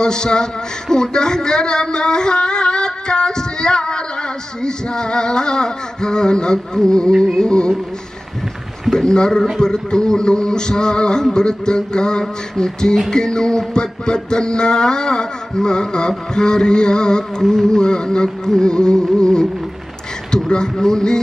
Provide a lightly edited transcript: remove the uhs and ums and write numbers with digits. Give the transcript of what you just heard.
Dosa, udah gere mahat kasi ara si salah, anakku. Benar bertunung, salah bertega, enti kin upet-petena, maaf ari aku, anakku. Turah muni.